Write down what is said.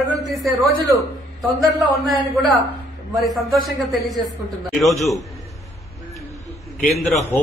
పరుగులు తీసే రోజులు తొందరలో ఉన్నాయని కూడా మరి సంతోషంగా తెలియజేసుకుంటున్నారు. ఈరోజు కేంద్ర హోం